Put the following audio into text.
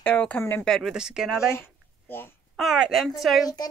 They're all coming in bed with us again, are they? Yeah. All right then. So.